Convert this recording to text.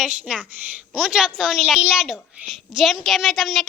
કૃષ્ણ. હું છું આપ સૌની લાડો. જેમ કે મેં તમને.